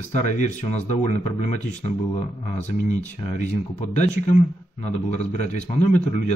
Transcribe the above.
В старой версии у нас довольно проблематично было заменить резинку под датчиком. Надо было разбирать весь манометр, люди